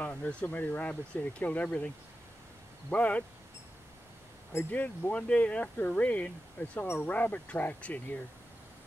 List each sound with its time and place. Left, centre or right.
0.0 s speech: left
2.9 s speech: left
4.6 s speech: left